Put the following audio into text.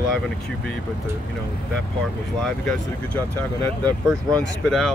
Live on the QB, but that part was live. The guys did a good job tackling. That first run spit out.